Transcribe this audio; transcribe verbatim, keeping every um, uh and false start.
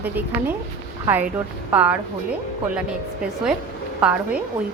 এখানে high road পার হলে, Kalyani expressway পার হয়ে ওই।